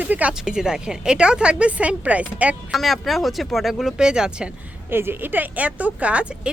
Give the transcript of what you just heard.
কাজ। এই যে দেখেন, এটাও থাকবে সেম প্রাইস, এক দামে আপনারা হচ্ছে প্রোডাক্টগুলো পেয়ে যাচ্ছেন। এই যে এটা এত কাজ।